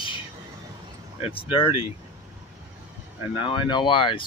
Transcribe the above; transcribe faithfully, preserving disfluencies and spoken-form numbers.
It's dirty. And now I know why.